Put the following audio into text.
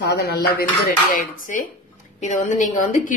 சாதம் நல்லா வெந்து ரெடி ஆயிடுச்சு. இதை வந்து நீங்க வந்து